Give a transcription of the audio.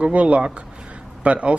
Google Lock, but